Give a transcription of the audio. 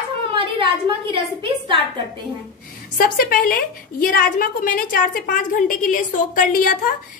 हम हमारी राजमा की रेसिपी स्टार्ट करते हैं। सबसे पहले ये राजमा को मैंने 4 से 5 घंटे के लिए सोक कर लिया था।